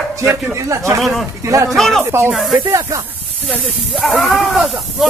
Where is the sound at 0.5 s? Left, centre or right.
Right.